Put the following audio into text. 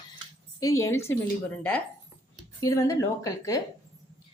இது எள் சிமிலி உருண்டை. இது வந்து லோக்கலுக்கு.